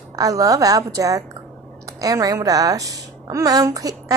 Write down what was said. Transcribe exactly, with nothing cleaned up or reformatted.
I love Applejack and Rainbow Dash. I'm, I'm